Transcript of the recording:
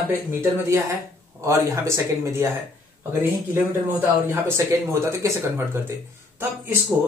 पे मीटर में दिया है और यहाँ पे सेकंड में दिया है। अगर यही किलोमीटर में होता और यहाँ पे सेकंड में होता तो कैसे कन्वर्ट करते? तब इसको।